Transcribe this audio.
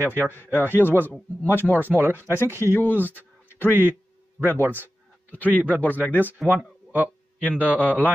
Have here. His was much more smaller. I think he used three breadboards like this, one in the line.